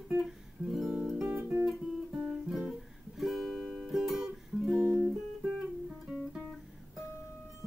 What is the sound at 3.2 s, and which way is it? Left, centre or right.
Music, centre.